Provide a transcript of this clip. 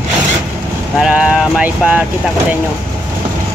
Para maipakita ko sa inyo.